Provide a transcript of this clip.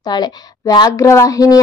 ವ್ಯಾಘ್ರವಾಹಿನಿ.